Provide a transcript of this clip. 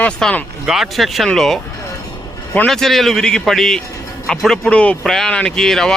దేవస్థానం ఘాట్ సెక్షన్లో కొండచర్యలు విరిగిపడి అప్పుడప్పుడు ప్రయాణానికి రవాణా.